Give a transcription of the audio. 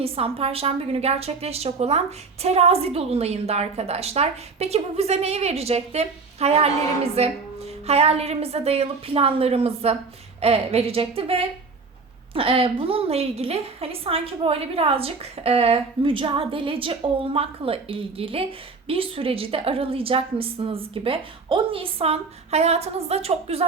Nisan Perşembe günü gerçekleşecek olan Terazi Dolunay'ında arkadaşlar. Peki bu bize neyi verecekti? Hayallerimizi, hayallerimize dayalı planlarımızı verecekti ve bununla ilgili hani sanki böyle birazcık mücadeleci olmakla ilgili bir süreci de aralayacakmışsınız gibi. 10 Nisan hayatınızda çok güzel